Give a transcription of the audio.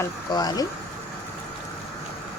కలుపుకోవాలి.